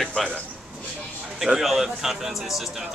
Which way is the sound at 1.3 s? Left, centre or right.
Centre.